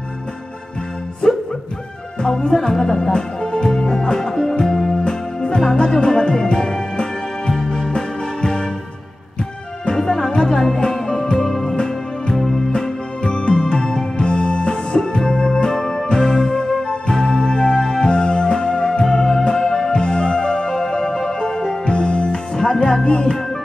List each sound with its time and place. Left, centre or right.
2.1 s music: left
9.8 s music: left
11.3 s music: centre
11.6 s music: left
16.2 s music: centre
16.5 s music: left